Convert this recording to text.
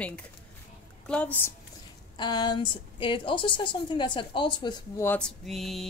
Pink gloves. And it also says something that's at odds with what the